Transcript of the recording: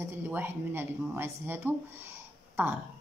هذا الواحد من هاد المواس هادو طار.